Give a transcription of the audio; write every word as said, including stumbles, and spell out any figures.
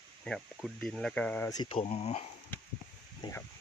นี่ครับขุดดินแล้วก็สิถม นี่ครับ